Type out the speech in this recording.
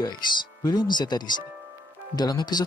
Guys, William Zeta di sini. Dalam episode